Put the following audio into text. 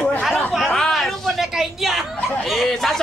Harufu nikaingia. Sasa.